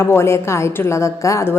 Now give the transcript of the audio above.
പോലെയൊക്കെ ആയിട്ടുള്ളതൊക്കെ. അതുപോലെ.